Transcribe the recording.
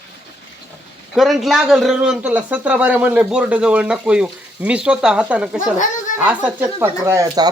Current लागल रे रोहन तुला. 17 बाऱ्या म्हणले बोर्ड जवळ नको येऊ. मी स्वतः हातानं कशाला असा चकपाक राहायचा.